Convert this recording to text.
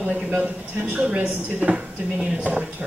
Public about the potential risks to the Dominion Observatory.